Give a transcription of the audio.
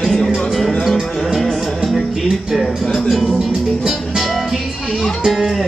Que terra amor, que terra.